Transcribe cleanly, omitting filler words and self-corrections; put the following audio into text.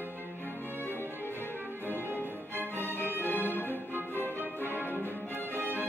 (no speech)